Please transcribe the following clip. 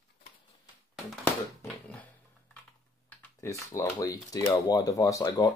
And put in this lovely DIY device I got.